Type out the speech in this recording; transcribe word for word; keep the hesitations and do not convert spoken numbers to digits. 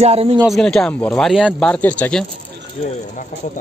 Yarim ming ozgina kam bor. Variant barterchi aka. Yo'q, yo'q, naqqa sotamiz.